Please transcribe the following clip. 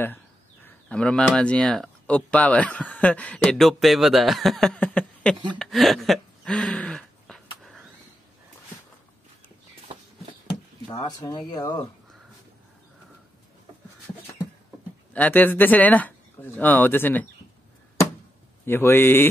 हाम्रो मामाजी यहाँ ओप्पा भएर ए डोप्पे पो त। धार छैन कि हो? त्यसरी होइन? अँ हो त्यसरी नै। ए होइ।